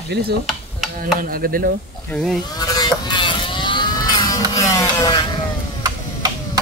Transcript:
Bilis oh. Ano na agad nila oh. Okay.